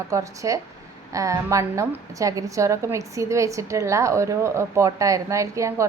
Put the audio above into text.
കുറച്ച് മണ്ണും ചകിരിച്ചോറൊക്കെ മിക്സ് ചെയ്ത് വെച്ചിട്ടുള്ള ഒരു പോട്ടായിരുന്നു. അതിലേക്ക് ഞാൻ.